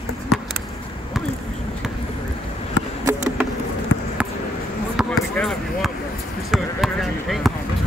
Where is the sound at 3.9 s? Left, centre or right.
Left.